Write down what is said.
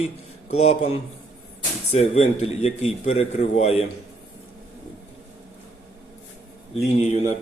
Клапан. Це вентиль, який перекриває лінію на